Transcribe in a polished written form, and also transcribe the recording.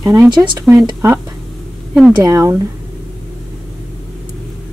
And I just went up and down.